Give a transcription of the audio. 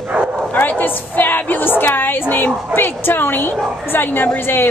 All right, this fabulous guy is named Big Tony. His ID number is A.